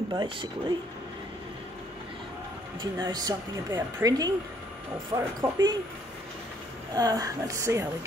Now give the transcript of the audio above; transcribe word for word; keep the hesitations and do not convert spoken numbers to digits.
Basically, if you know something about printing or photocopying, uh, let's see how we